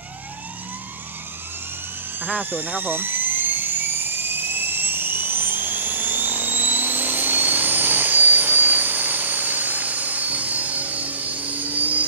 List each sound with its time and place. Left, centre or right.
2.1 s helicopter: right